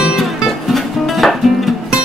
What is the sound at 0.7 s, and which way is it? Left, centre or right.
Music, centre.